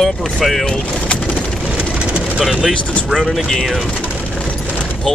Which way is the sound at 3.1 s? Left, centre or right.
Centre.